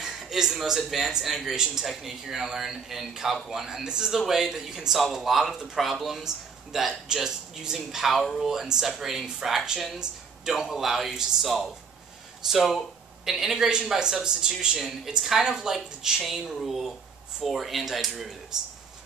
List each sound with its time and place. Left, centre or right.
0.0 s speech: centre
12.5 s a sound: centre
13.3 s speech: centre
14.8 s speech: centre